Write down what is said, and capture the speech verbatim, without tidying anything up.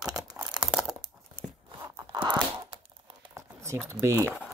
It seems to be